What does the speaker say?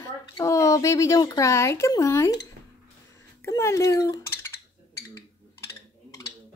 Oh, baby, don't cry. Come on. Come on, Lou.